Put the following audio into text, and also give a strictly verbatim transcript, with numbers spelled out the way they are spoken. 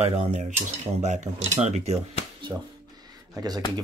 Right on there. It's just going back and forth. It's not a big deal. So I guess I can give